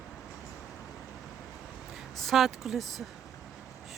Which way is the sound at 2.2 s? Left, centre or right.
Centre.